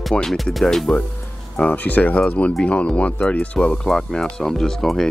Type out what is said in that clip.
Appointment today, but she said her husband wouldn't be home at 1:30. It's 12 o'clock now, so I'm just going ahead.